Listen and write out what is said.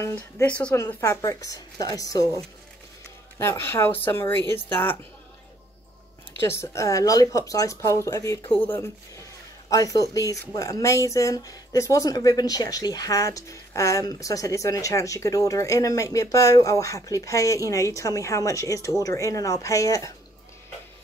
And this was one of the fabrics that I saw. Now, how summery is that? Just lollipops, ice poles, whatever you'd call them. I thought these were amazing. This wasn't a ribbon she actually had, so I said, is there any chance you could order it in and make me a bow? I will happily pay it. You know, you tell me how much it is to order it in and I'll pay it.